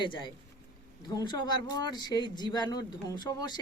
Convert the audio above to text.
যায়। ধ্বংস হবার পর সেই জীবাণুর ধ্বংসাবশেষ।